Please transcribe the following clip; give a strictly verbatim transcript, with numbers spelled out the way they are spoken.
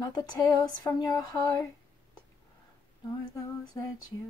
Not the tales from your heart, nor those that you.